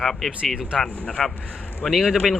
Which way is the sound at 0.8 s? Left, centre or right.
Left.